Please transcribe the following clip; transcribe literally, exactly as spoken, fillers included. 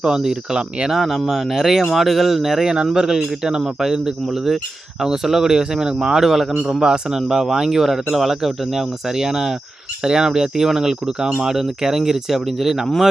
வந்து இருக்கலாம். ஏன்னா நம்ம நிறைய மாடுகள் நிறைய நண்பர்கள்கிட்ட நம்ம பகிர்ந்துக்கும் பொழுது அவங்க சொல்லக்கூடிய விஷயம், எனக்கு மாடு வளர்க்கணும்னு ரொம்ப ஆசை நண்பா, வாங்கி ஒரு இடத்துல வளர்க்க விட்டுருந்தேன், அவங்க சரியான சரியானபடியாக தீவனங்கள் கொடுக்காம மாடு வந்து கிறங்கிருச்சு அப்படின்னு சொல்லி நம்ம.